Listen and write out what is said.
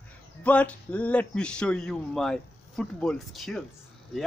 But let me show you my football skills. Yeah.